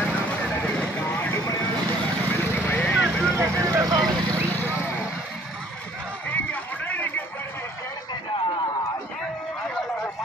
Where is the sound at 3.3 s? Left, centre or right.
Right.